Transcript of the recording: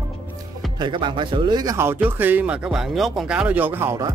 Thì các bạn phải xử lý cái hồ trước khi mà các bạn nhốt con cá đó vô cái hồ đó.